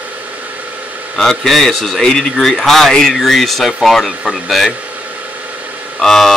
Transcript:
Okay, it says 80 degree, high 80 degrees so far for today.